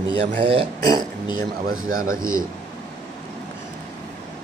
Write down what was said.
नियम है, नियम अवश्य ध्यान रखिए।